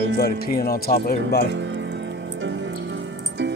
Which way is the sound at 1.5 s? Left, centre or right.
Right.